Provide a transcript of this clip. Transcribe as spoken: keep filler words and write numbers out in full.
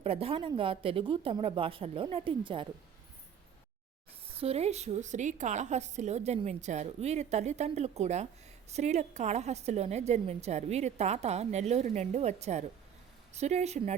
ప్రధానంగా తెలుగు, తమిళ భాషల్లో నటించారు. సురేష్ శ్రీకాళహస్తిలో జన్మించారు. వీరి తల్లిదండ్రులు కూడా శ్రీకాళహస్తిలోనే జన్మించారు. వీరి తాత నెల్లూరు నుండి వచ్చారు. సురేష్.